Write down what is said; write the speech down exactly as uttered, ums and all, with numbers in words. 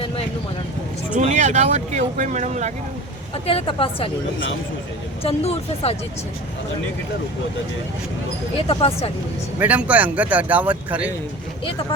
એમનું મરણ થયું છે. જૂની અદાવત કે એવું કંઈ મેડમ લાગી રહ્યું? અત્યારે તપાસ ચાલી રહી છે. નામ શું છે? ચંદુ ઉર્ફે સાજિદ છે. અન્ય કેટલા લોકો હતા જે? એ તપાસ ચાલી રહી છે. મેડમ, કોઈ અંગત અદાવત ખરી? એ તપાસ.